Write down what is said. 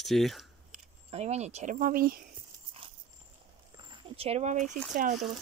Ale on je červavý. Je červavý sice, ale to.